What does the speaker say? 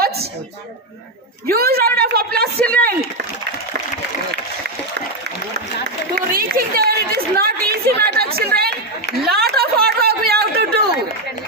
Huge round of applause, children. To reaching there, it is not easy matter, children. Lot of hard work we have to do.